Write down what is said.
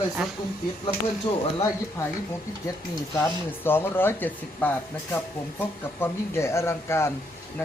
สดกลุ่มปิดลำเพื่อนโชว์ออนไลน์25 26 27นี่32,270 บาทนะครับ ผมพบกับความยิ่งใหญ่อลังการนะ